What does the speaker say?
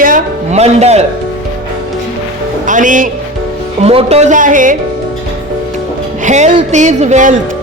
मंडळ आणि मोटोज आहे health is wealth.